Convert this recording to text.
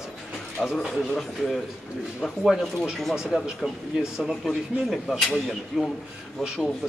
А з врахування того, що у нас рядышком есть санаторий «Хмельник» наш военный, и он вошел в